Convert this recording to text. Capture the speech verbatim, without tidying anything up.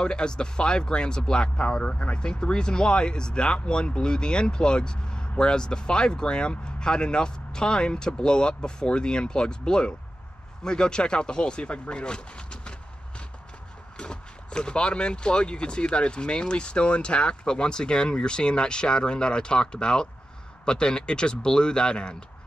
As the five grams of black powder, and I think the reason why is that one blew the end plugs, whereas the five gram had enough time to blow up before the end plugs blew. I'm gonna go check out the hole, see if I can bring it over. So the bottom end plug, you can see that it's mainly still intact, but once again, you're seeing that shattering that I talked about, but then it just blew that end.